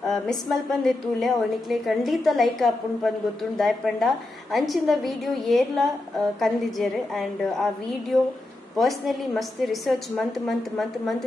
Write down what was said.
Miss ಮಲ್ಪಂದೆ ತೂಲೆ, ಅವು ನಿಕ್ಲೆ ಖಂಡಿತ ಲೈಕ್ ಆಪುಂಡು ಪಂದ್ ಗೊತ್ತುಂಡು. ದಾಯೆಪಂಡ ಅಂಚಿಂದ ವಿಡಿಯೋ ಏರ್ಲ ಕಂದಿಜೆರ್. ಆ್ಯಂಡ್ ಆ ವಿಡಿಯೋ ಪರ್ಸ್ನಲಿ ಮಸ್ತ್ research month month month month.